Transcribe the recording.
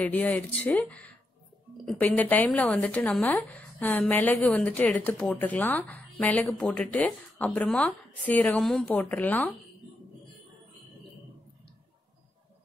Ready ஆயிடுச்சு. இப்போ இந்த டைமில் வந்துட்டு நம்ம மிளகு வந்துட்டு எடுத்து போட்டுக்கலாம். மிளகு போட்டுட்டு அப்புறமா சீரகமும் போட்டுடலாம்.